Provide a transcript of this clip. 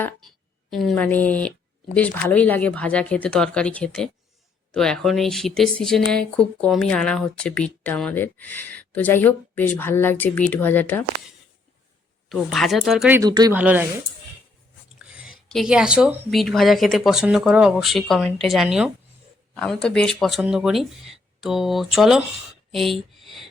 মানে বেশ ভালোই লাগে ভাজা খেতে, তরকারি খেতে। তো এখন এই শীতের সিজনে খুব কমই আনা হচ্ছে বিটটা আমাদের। তো যাই হোক, বেশ ভালো লাগছে বিট ভাজাটা। তো ভাজা তরকারি দুটোই ভালো লাগে। কে কে আছো বিট ভাজা খেতে পছন্দ করো অবশ্যই কমেন্টে জানিও, আমি তো বেশ পছন্দ করি। তো চলো এই।